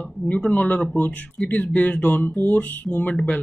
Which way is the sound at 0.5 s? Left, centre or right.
Left.